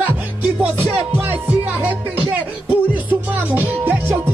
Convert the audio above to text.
Que você vai se arrepender. Por isso, mano, deixa eu te